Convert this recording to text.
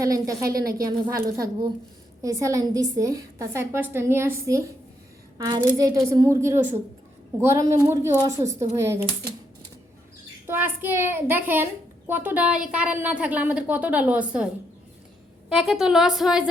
স্যালাইনটা খাইলে নাকি আমি ভালো থাকবো। এই স্যালাইন দিছে, তা 4-5টা নিয়ে আসছি। আর এই যে এটা হচ্ছে মুরগির ওষুধ, গরমে মুরগি অসুস্থ হয়ে গেছে। তো আজকে দেখেন কতটা এই কারেন্ট না থাকলে আমাদের কতটা লস হয়। একে তো লস হয়।